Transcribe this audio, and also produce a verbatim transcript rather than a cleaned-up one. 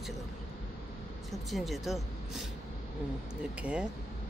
지금 석진지도 음, 이렇게.